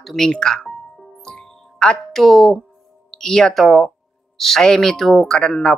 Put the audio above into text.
Tumengka. Attu iato saemi tu kadanNa.